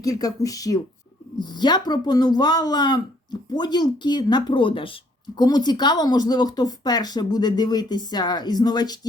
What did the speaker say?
Кілька кущів. Я пропонувала поділки на продаж. Кому цікаво, можливо, хто вперше буде дивитися із новачків.